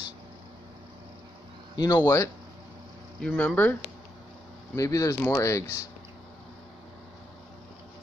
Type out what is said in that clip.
You know what? You remember? Maybe there's more eggs.